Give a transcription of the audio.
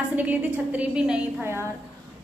से निकली थी, छतरी भी नहीं था यार।